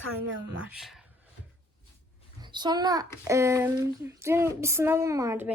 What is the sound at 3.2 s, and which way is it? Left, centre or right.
Female singing, centre.